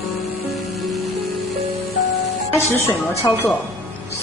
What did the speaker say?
开始水膜操作。